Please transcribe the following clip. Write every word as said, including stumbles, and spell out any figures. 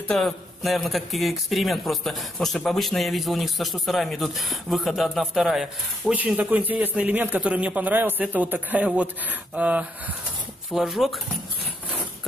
Это, наверное, как эксперимент просто, потому что обычно я видел, у них со штуцерами идут выхода одна вторая. Очень такой интересный элемент, который мне понравился, это вот такая вот э, флажок.